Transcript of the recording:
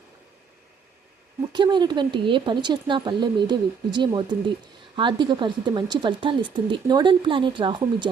ముఖ్యమైనటువంటి ఏ పని చేసినా పనుల మీదే విజయం అవుతుంది. ఆర్థిక పరిస్థితి మంచి ఫలితాలను ఇస్తుంది. నోడల్ ప్లానెట్ రాహు మీ.